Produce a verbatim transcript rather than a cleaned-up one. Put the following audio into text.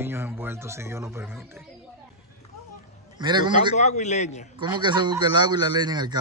Niños envueltos, si Dios lo permite. Mira cómo que, agua y leña. Cómo que se busca el agua y la leña en el campo.